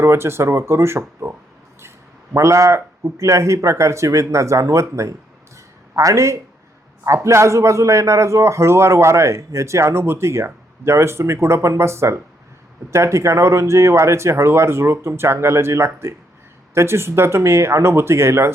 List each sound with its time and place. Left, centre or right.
0.0 s speech: right
2.3 s a man's voice: right